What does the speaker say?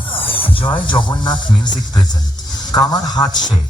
Joy Jagannath music present Kamarhat Sheikh.